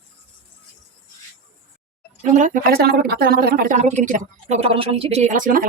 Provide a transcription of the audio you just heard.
বন্ধুরা, fried rice রান্না করবো, ভাতটা রান্না করবো। এখন ফ্রাইড রাইস রান্না করবো, কি নিচ্ছি দেখো, গোটা গরম মশলা নিচ্ছি, বেশি এলাচ ছিল না।